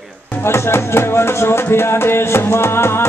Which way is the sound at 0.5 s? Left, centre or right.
Left.